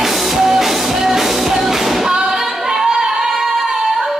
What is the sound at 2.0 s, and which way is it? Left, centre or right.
Singing, right.